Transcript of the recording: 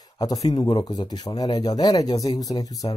Hát a finnugorok között is van R1, de R1 az E21-23.